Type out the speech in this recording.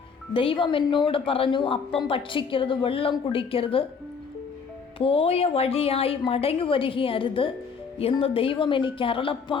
ദൈവം എന്നോട് പറഞ്ഞു, അപ്പം ഭക്ഷിക്കരുത്, വെള്ളം കുടിക്കരുത്, പോയ വഴിയായി മടങ്ങി വരികയരുത് എന്ന് ദൈവം എനിക്ക് അരുളപ്പാട്.